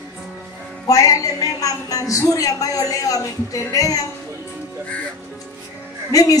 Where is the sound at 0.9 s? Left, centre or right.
Left.